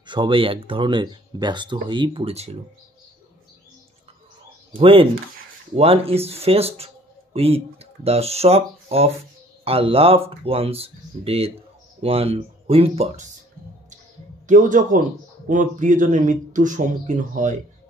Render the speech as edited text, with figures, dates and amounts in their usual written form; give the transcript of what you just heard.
সবাই এক ধরনের ব্যস্ত হয়েই পড়েছিল। When one is faced with the shock of a loved one's death, one whimpers. কেউ যখন কোনো প্রিয়জনের মৃত্যুর সম্মুখীন হয়,